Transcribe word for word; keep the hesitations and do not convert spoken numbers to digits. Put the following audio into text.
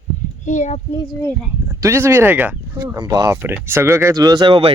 ही आपलीच विहीर आहे. तुझीच विहीर आहे का? हो. बापरे, सगळं काय तुझंच आहे बाबा.